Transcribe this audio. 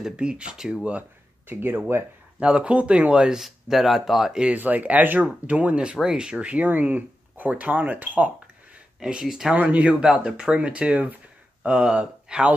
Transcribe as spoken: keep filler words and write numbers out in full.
The beach to uh, to get away. Now, the cool thing was that I thought is, like, as you're doing this race, you're hearing Cortana talk, and she's telling you about the primitive uh, houses.